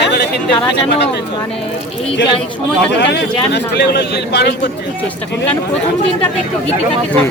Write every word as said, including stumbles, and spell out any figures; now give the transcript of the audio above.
তারা যেন মানে এই সময়টাতে যেন জ্যাম না হয়, এইটুকু চেষ্টা করুন। কেন প্রথম দিনটাতে একটু ভীতি থাকে।